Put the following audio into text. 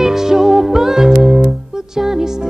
Show, but will Johnny still?